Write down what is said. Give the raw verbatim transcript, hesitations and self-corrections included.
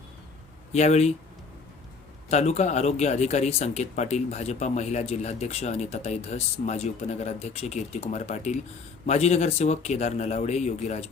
यावेळी तालुका आरोग्य अधिकारी संकेत पाटील, भाजपा महिला जिल्हाध्यक्ष अनिताताई धस, माजी उपनगराध्यक्ष कीर्तिकुमार पाटील, माजी नगरसेवक केदार नलावडे, योगीराज.